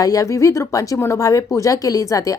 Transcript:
या विविध रूपांची मनोभावे पूजा केली जाते.